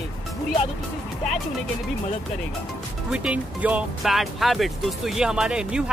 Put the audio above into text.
बुरी आदतों से डिटैच होने के लिए भी मदद करेगा। Quitting your bad habits. दोस्तों ये हमारे न्यू।